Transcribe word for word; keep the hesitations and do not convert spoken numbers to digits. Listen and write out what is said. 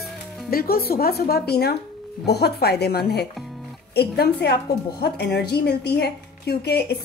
बिल्कुल सुबह सुबह पीना बहुत फ़ायदेमंद है, एकदम से आपको बहुत एनर्जी मिलती है क्योंकि इस।